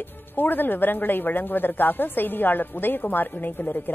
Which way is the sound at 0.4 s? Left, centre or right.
Left.